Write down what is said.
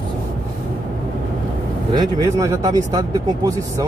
Grande mesmo, mas já estava em estado de decomposição.